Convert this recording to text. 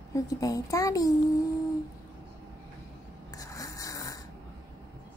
여기 내 자리.